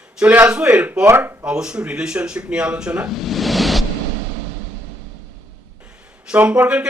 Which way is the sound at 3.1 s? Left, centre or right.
Centre.